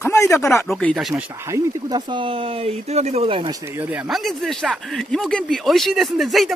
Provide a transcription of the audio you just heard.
釜井田からロケいたしました。はい、見てください。というわけでございまして、淀屋満月でした。芋けんぴ美味しいですんで、ぜひ。